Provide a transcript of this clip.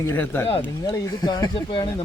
നിങ്ങൾ ഇത് കാണിച്ചപ്പോഴാണ്.